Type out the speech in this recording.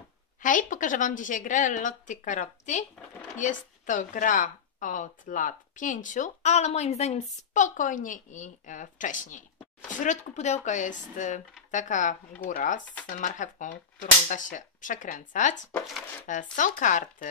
Hej, pokażę Wam dzisiaj grę Lotti Karotti. Jest to gra od lat 5, ale moim zdaniem spokojnie i wcześniej. W środku pudełka jest taka góra z marchewką, którą da się przekręcać. Są karty.